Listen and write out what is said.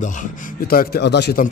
I tak jak ty, Adasie, tam.